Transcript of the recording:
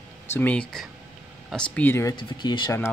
to make a speedy rectification.